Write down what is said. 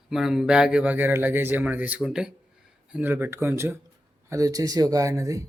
మనం bag వగేరా luggage ఏమైనా తీసుకుంటే ఇందులో పెట్టుకోవచ్చు. అది వచ్చేసి ఒక ఆయనది.